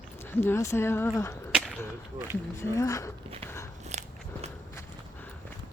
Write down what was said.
안녕하세요. 안녕하세요.